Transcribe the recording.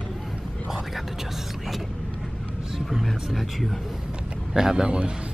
Oh, they got the Justice League Superman statue. I have that one.